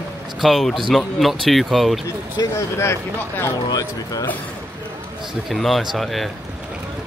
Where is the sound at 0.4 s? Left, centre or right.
Centre.